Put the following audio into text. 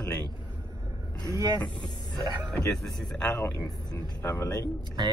Yes. I guess this is our instant family.